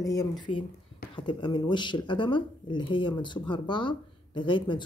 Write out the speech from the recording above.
اللي هي من فين؟ هتبقى من وش القدمة اللي هي منسوبها 4 لغاية منسوب.